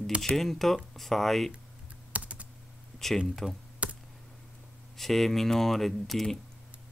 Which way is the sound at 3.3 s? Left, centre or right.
Centre.